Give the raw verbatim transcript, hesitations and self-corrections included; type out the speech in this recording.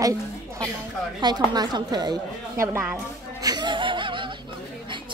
ហើយហើយធំឡើងចង់ធ្វើអី? អ្នកបដាល។